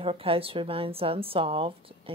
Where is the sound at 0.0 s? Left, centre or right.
Right.